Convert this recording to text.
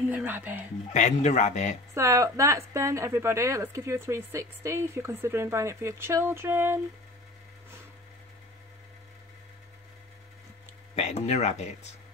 The rabbit. Ben the rabbit. So that's Ben, everybody. Let's give you a 360 if you're considering buying it for your children. Ben the rabbit.